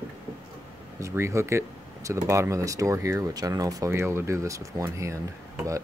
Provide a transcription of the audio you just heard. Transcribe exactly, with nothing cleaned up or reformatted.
is rehook it to the bottom of this door here, which I don't know if I'll be able to do this with one hand, but.